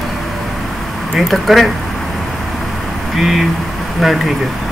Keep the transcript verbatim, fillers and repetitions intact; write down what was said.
यहीं तक करें कि नहीं, ठीक है।